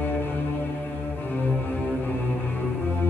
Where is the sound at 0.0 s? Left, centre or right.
Left.